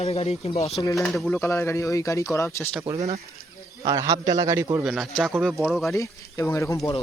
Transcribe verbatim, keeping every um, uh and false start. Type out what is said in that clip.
গাড়ি কিংবা অশোক লেল্যান্ডের ব্লু কালারের গাড়ি, ওই গাড়ি করার চেষ্টা করবে না। আর হাফ ডালা গাড়ি করবে না, যা করবে বড় গাড়ি এবং এরকম বড়।